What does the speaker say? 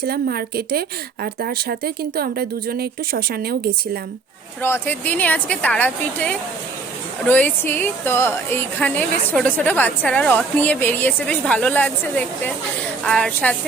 মার্কেটে, আর তার সাথে কিন্তু আমরা দুজনে একটু শ্মশানেও গেছিলাম। রথের দিনই আজকে তারাপীঠে রয়েছি, তো এইখানে বেশ ছোট ছোট বাচ্চারা রথ নিয়ে বেরিয়েছে, বেশ ভালো লাগছে দেখতে। আর সাথে।